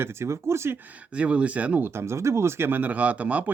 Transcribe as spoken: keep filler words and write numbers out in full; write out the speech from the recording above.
Ви в курсі, з'явилися, ну, там завжди були схеми Енергоатома, а потім.